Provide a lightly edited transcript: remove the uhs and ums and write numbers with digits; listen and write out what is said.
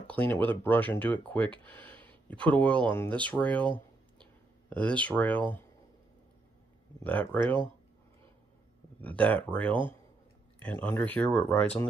Clean it with a brush and do it quick. You put oil on this rail, this rail, that rail, that rail, and under here where it rides on the